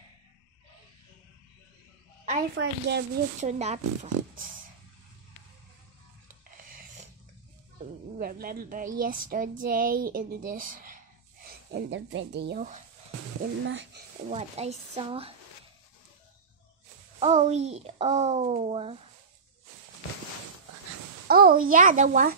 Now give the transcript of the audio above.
I forgive you to not fault. Remember yesterday in the video, what I saw. Oh yeah, the one.